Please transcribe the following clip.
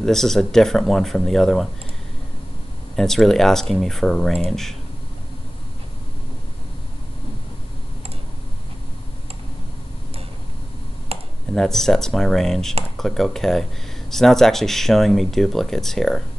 This is a different one from the other one. And it's really asking me for a range. And that sets my range. I click OK. So now it's actually showing me duplicates here.